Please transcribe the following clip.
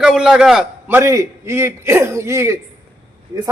లాగా మరి ఈ ఈ.